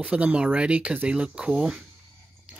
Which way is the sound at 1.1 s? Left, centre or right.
Right.